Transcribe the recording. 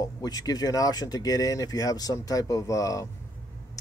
Which gives you an option to get in if you have some type of